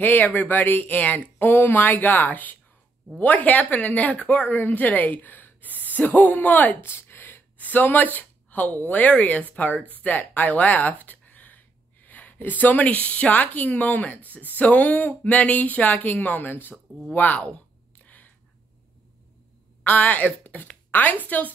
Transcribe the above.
Hey everybody, and oh my gosh, what happened in that courtroom today? So much hilarious parts that I laughed. So many shocking moments. So many shocking moments. Wow. I'm still